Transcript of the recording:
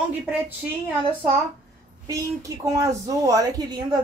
Long pretinha, olha só. Pink com azul, olha que linda.